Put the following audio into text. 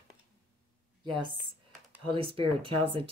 Yes, Holy Spirit tells it.